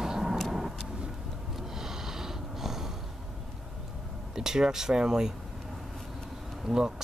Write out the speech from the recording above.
The T-Rex family looks.